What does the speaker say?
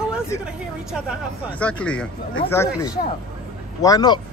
How else are you going to hear each other and have fun? Exactly, exactly. Why not?